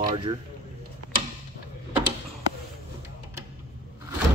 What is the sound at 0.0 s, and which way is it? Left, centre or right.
Speech, right.